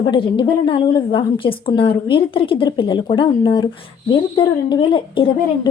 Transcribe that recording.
2004లో వివాహం చేసుకున్నారు. వీరిద్దరికి ఇద్దరు పిల్లలు కూడా ఉన్నారు. వీరిద్దరు 2022.